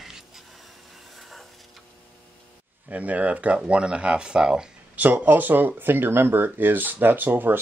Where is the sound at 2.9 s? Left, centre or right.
Right.